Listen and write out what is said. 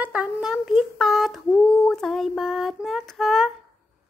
ตำน้ำพริกปลาทูใส่บาตรนะคะ